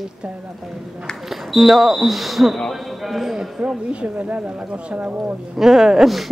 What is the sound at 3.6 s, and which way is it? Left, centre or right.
A woman's voice, right.